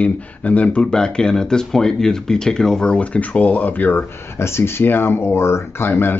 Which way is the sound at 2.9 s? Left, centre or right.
Left.